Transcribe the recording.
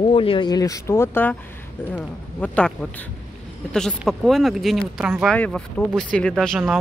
Или что-то. Вот так вот. Это же спокойно где-нибудь в трамвае, в автобусе или даже на